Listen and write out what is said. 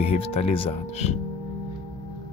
E revitalizados.